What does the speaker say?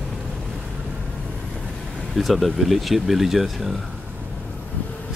These are the villages. Yeah.